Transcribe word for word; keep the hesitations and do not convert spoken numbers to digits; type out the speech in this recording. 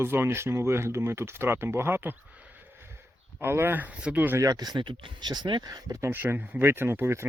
По зовнішньому вигляду ми тут втратимо багато. Але це дуже якісний тут часник, при тому, що він витягнув повітряну.